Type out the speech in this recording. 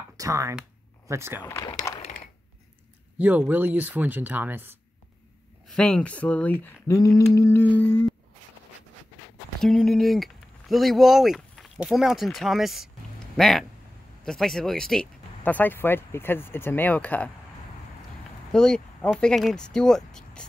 Time. Let's go. Yo, really useful engine, Thomas. Thanks, Lily. Lily, where are we? Waffle Mountain, Thomas. Man, this place is really steep. That's right, Fred, because it's America. Lily, I don't think I can do it.